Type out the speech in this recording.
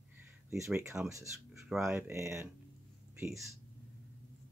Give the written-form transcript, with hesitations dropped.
Please rate, comment, subscribe, and peace.